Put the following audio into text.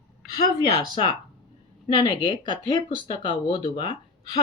ಹವ್ಯಾಸ. ನನಗೆ ಕಥೆ ಪುಸ್ತಕ ಓದುವ.